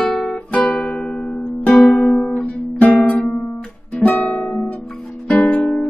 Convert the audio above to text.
(no speech)